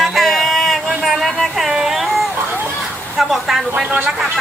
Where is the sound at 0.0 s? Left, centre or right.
Centre.